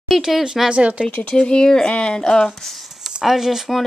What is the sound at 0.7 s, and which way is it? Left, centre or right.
Speech, right.